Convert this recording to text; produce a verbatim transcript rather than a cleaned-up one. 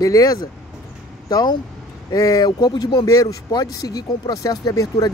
Beleza? Então, é, o Corpo de Bombeiros pode seguir com o processo de abertura.